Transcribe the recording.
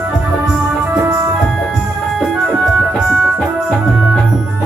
(no speech)